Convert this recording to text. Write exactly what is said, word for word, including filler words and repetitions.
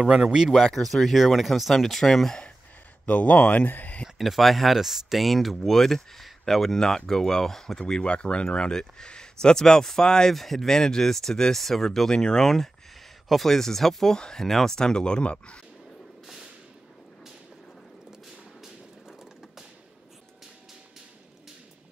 Run a weed whacker through here when it comes time to trim the lawn. And if I had a stained wood, that would not go well with the weed whacker running around it. So that's about five advantages to this over building your own. Hopefully this is helpful, and now it's time to load them up.